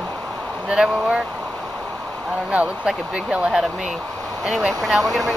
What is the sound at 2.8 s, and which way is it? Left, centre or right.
Speech, centre.